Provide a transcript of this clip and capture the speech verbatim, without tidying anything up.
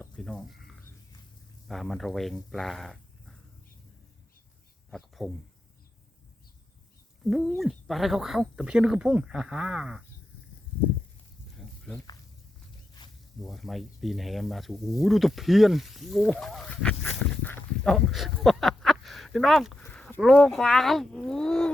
พี่น้อง ปลามันระเวงปลา ปลากระพง บุ้ยปลาอะไรเขาเขาตะเพียนหรือกระพงฮ่าฮ่า แล้ว ดูว่าทำไมตีนแหมาสู่โอ้ดูตะเพียนโอ้ น้อง พี่น้อง โลกว่าครับโอ้